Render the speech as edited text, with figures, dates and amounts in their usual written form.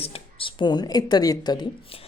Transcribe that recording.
Spoon ইত্যাদি ইত্যাদি।